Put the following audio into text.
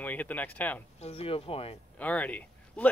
When we hit the next town. That's a good point. Alrighty.